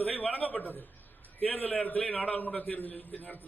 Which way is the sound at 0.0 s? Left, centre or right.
Left.